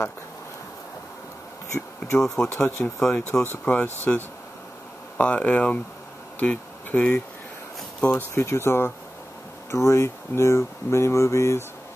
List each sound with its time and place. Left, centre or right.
2.1 s speech: centre
2.5 s speech: left
3.0 s speech: centre
3.6 s speech: left
8.4 s speech: left